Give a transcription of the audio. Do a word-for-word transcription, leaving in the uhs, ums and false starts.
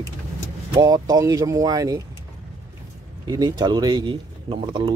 Potongi semua ini. Ini jalur iki nomor telu.